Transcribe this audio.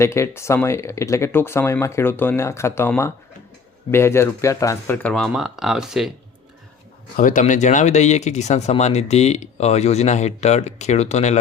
એટલે કે ટૂંક સમયમાં ખેડૂતોના ખાતામાં 2000 રૂપિયા ટ્રાન્સફર કરવામાં આવશે. હવે તમને જણાવી દઈએ કે કિસાન સન્માન નિધિ યોજના હેઠળ ખેડૂતોને.